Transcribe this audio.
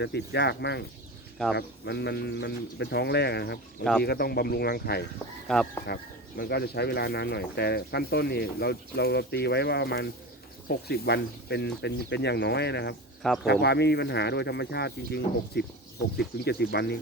จะติดยากมั่ง ครับ มันเป็นท้องแรกนะครับบางทีก็ต้องบำรุงรังไข่ ครับ ครับ มันก็จะใช้เวลานานหน่อย แต่ขั้นต้นนี่เราตีไว้ว่าประมาณ60 วันเป็นอย่างน้อยนะครับ ครับผม ถ้าความไม่มีปัญหาโดยธรรมชาติจริงๆ60ถึง70 วันนี้